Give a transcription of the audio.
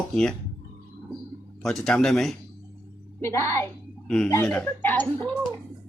อย่างเงี้ย พอจะจำได้ไหม ไม่ได้ อืม ไม่ได้ สักอย่าง